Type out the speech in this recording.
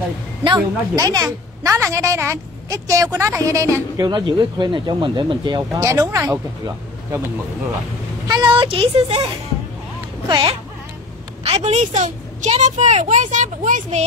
No, Kêu nó giữ đây nè, nó là ngay đây nè, cái treo của nó là ngay đây nè. Kêu nó giữ cái crane này cho mình để mình treo phải không? Dạ đúng rồi. Ok rồi, cho mình mượn rồi. Hello chị Susan. Khỏe. I believe so. Jennifer, where's me?